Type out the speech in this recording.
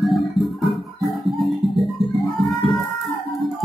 (no speech)